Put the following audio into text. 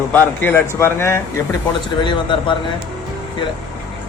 பாருங்க, கீழே அடிச்சு பாருங்க, எப்படி பொழைச்சிட்டு வெளியே வந்தார் பாருங்க. கீழே.